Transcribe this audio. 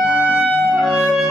(no speech)